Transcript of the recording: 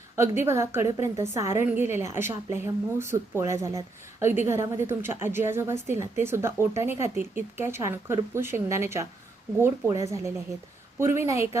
अगदी बघा कडेपर्यंत सारण गेलेल्या अशा आपल्या ह्या मऊसूत पोळ्या झाल्यात. अगदी घरामध्ये तुमच्या आजी आजोबा असतील ना, ते सुद्धा ओटाने खातील इतक्या छान खरपूस शेंगदाण्याच्या गोड पोळ्या झालेल्या आहेत. पूर्वी ना एका